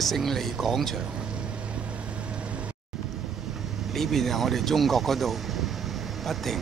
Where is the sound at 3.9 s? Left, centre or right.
Centre.